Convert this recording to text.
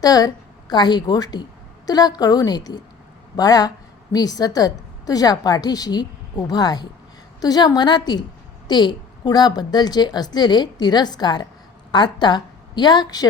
तर काही गोष्टी तुला कळून येतील. बाळा, मी सतत तुझ्या पाठीशी उभा आहे. तुझ्या मनातील ते कुणाबद्दलचे असलेले तिरस्कार आत्ता या क्षणी.